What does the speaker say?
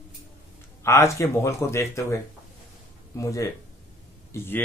आज के माहौल को देखते हुए मुझे ये।